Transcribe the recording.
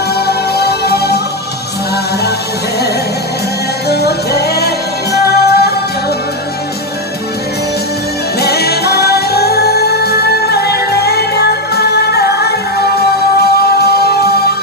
사랑해도 되나요? 내 마음을 외면 말아요.